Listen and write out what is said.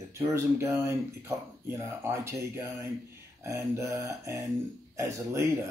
The tourism going, IT going, and as a leader.